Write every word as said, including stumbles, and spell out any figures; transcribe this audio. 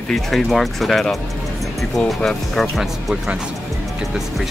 They trademark so that uh, people who have girlfriends, boyfriends get this free.